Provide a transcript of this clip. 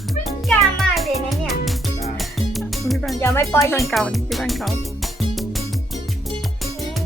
กล้ามากเลยนะเนี่ย พี่แป้ง อย่าไม่ปล่อย พี่แป้งเกาพี่แป้งเกา